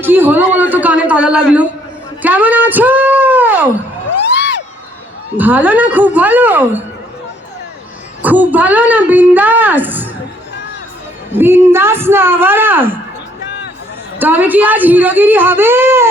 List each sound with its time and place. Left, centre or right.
0.0 s a woman's voice: centre
4.2 s crowd: left
5.4 s a woman's voice: centre
8.2 s a woman's voice: centre
11.3 s a woman's voice: centre
14.2 s a woman's voice: centre